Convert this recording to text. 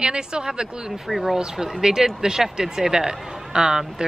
And they still have the gluten-free rolls for, the chef did say that